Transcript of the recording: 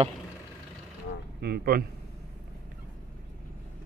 Pun.